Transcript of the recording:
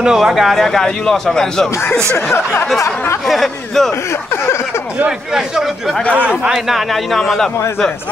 No, I got it. I got it. You lost already. Look. Look. I got it. I ain't, nah, you not on my level. Look.